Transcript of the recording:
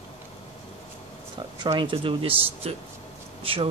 Trying to do this to show.